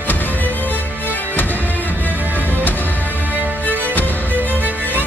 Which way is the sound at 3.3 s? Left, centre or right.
Right.